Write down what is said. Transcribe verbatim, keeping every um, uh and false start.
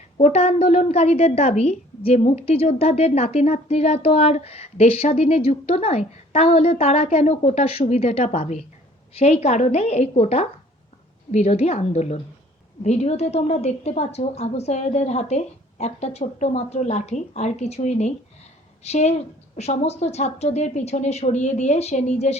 কোটা আন্দোলনকারীদের দাবি যে মুক্তিযোদ্ধাদের নাতি নাতনিরা তো আর দেশ স্বাধীনে যুক্ত নয়, তাহলে তারা কেন কোটার সুবিধাটা পাবে? সেই কারণেই এই কোটা বিরোধী আন্দোলন। ভিডিওতে তোমরা দেখতে পাচ্ছ আবু সৈয়দের হাতে একটা ছোট্ট মাত্র লাঠি, আর কিছুই নেই। সে সমস্ত ছাত্রদের পিছনে সরিয়ে দিয়ে সে নিজে।